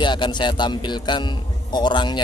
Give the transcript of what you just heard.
Akan saya tampilkan orangnya.